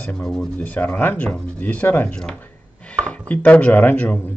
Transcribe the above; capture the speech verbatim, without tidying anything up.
Мы вот здесь оранжевым, здесь оранжевым. И также оранжевым.